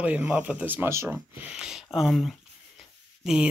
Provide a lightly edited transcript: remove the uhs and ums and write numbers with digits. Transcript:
In love with this mushroom. The